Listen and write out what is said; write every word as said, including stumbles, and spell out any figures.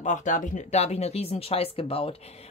Ach, da habe ich, da hab ich einen riesen Scheiß gebaut.